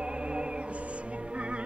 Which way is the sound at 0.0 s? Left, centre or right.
Right.